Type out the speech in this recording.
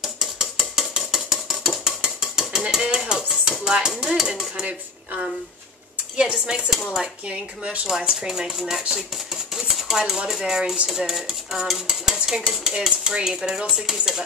And the air helps lighten it and kind of, yeah, it just makes it more like, you know, in commercial ice cream making, they actually whisk quite a lot of air into the ice cream because air's free, but it also gives it that